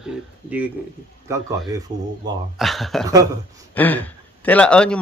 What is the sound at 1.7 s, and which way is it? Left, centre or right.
Speech, centre.